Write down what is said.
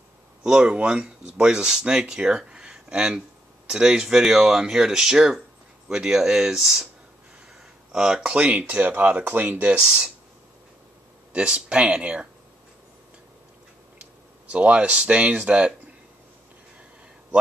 Hello everyone, it's Blaze the Snake here, and today's video I'm here to share with you is a cleaning tip, how to clean this pan here. There's a lot of stains that